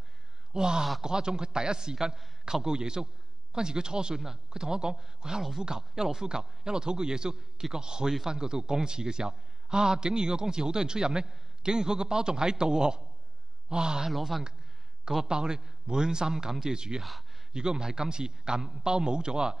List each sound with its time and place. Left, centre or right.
0.5 s a man's voice: right
15.2 s a man's voice: right